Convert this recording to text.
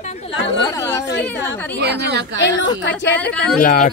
En los cachetes también. La